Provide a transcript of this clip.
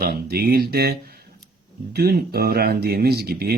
Değil de dün öğrendiğimiz gibi.